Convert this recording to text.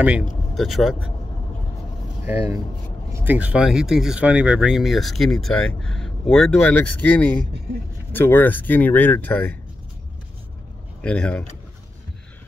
I mean, the truck. And he thinks he's funny by bringing me a skinny tie. Where do I look skinny to wear a skinny Raider tie? Anyhow.